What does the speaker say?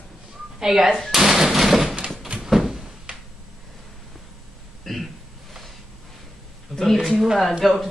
Hey guys. We need to go to